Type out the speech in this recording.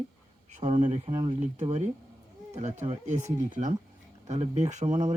সরণের এখানে আমরা লিখতে পারি, তাহলে হচ্ছে আমরা এসি লিখলাম। তাহলে বেগ সমান আমরা